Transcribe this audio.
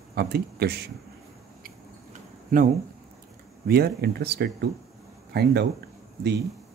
of the question. Now we are interested to find out the